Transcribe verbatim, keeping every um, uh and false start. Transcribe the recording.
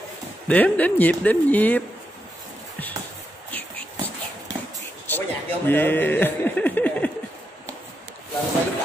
Đếm, đếm nhịp, đếm nhịp. Không có nhạc vô mới được. Yeah.